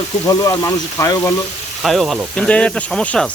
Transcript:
খুব ভালো, আর মানুষ খায়ও ভালো। খায়ও ভালো, কিন্তু এর একটা সমস্যা আছে।